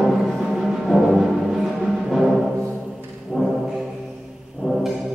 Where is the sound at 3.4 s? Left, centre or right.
Centre.